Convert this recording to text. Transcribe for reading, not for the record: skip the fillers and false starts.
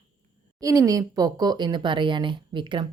ഇനി നീ പൊക്കോ എന്ന് പറയാണ് വിക്രം.